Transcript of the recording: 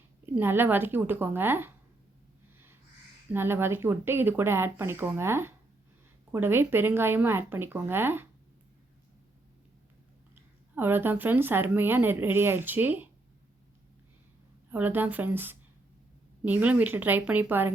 நல்லா வதக்கி விட்டுக்கோங்க. நல்லா வதக்கி விட்டு இது கூட ஆட் பண்ணிக்கோங்க. கூடவே பெருங்காயமும் ஆட் பண்ணிக்கோங்க. அவ்வளோதான் ஃப்ரெண்ட்ஸ், அருமையாக ரெடி ஆயிடுச்சு. அவ்வளோதான் ஃப்ரெண்ட்ஸ், நீங்களும் வீட்டில் ட்ரை பண்ணி பாருங்கள்.